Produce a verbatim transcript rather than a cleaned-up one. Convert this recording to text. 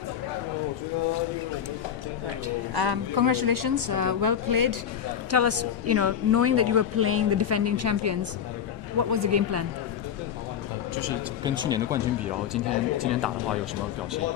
Um, congratulations, uh, well played. Tell us, you know, knowing that you were playing the defending champions, what was the game plan? 呃，就是跟去年的冠军比，然后今天今天打的话有什么表现？